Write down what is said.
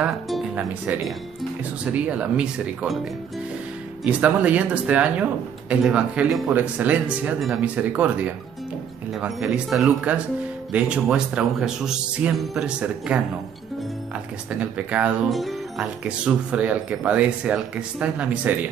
En la miseria. Eso sería la misericordia. Y estamos leyendo este año el Evangelio por excelencia de la misericordia. El evangelista Lucas, de hecho, muestra a un Jesús siempre cercano al que está en el pecado, al que sufre, al que padece, al que está en la miseria.